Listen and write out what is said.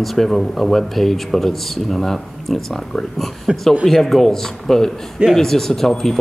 We have a web page, but it's, you know, it's not great. So we have goals, but it is just to tell people.